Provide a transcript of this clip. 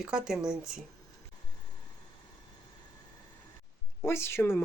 Випікати млинці. Ось що ми